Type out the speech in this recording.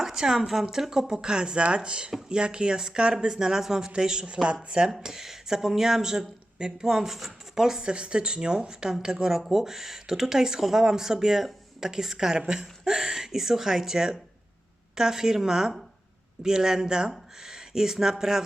Chciałam Wam tylko pokazać, jakie ja skarby znalazłam w tej szufladce. Zapomniałam, że jak byłam w Polsce w styczniu w tamtego roku, to tutaj schowałam sobie takie skarby. I słuchajcie, ta firma Bielenda jest naprawdę